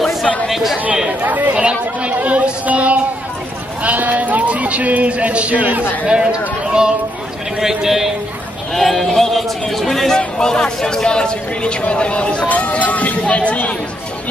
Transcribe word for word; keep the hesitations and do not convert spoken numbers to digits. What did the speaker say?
Set next year. I'd like to thank all the staff and your teachers and students and parents for coming along. It's been a great day. Um, well done to those winners, and well done to those guys who really tried their hardest to compete with their teams.